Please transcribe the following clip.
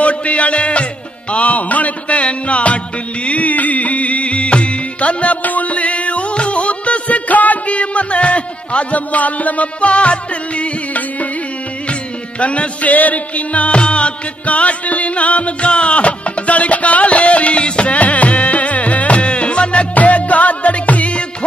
अड़े आवण ते नाटली। तन बोली ऊत सिखागी मने आज मालम पाटली। तन शेर की नाक काट ली नाम का दड़का लेरी से। मन के गादड़ की।